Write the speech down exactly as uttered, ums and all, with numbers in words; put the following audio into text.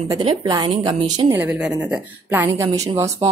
ഒൻപതില് planning commission നിലവിൽ വരുന്നത്. Planning Commission was.